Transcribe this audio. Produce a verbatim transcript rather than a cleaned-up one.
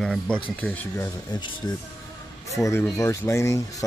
Nine bucks in case you guys are interested for the reverse laning.